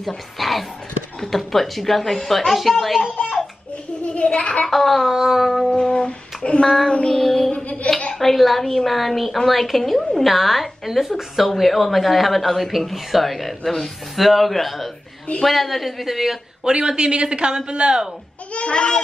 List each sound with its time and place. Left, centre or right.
0.0 s speech: centre
4.0 s a sound: left
4.6 s speech: centre
5.1 s a sound: centre
5.4 s speech: centre
5.8 s a sound: left
7.1 s music: centre
7.5 s music: left
8.2 s speech: centre
16.6 s a man's voice: right
18.5 s speech: left